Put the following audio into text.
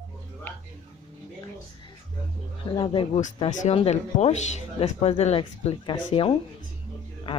La degustación del pox después de la explicación.